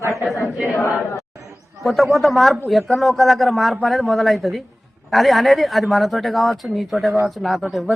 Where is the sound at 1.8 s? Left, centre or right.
Centre.